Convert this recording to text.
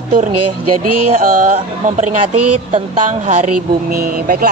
Tur nggih. Jadi memperingati tentang Hari Bumi. Baiklah.